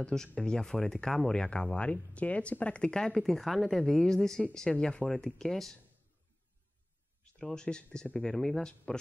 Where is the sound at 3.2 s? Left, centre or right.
Centre.